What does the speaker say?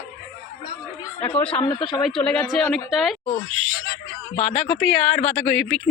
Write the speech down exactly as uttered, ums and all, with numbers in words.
দেখো সামনে তো সবাই চলে গেছে অনেকটাই। ও বাঁধাকপি আর বাঁধাকপি। পিকনিক।